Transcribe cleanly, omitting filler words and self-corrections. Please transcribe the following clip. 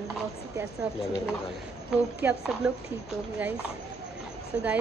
Blog से कैसे आप सब लोग, होप कि आप सब लोग ठीक होंगे guys. So guys.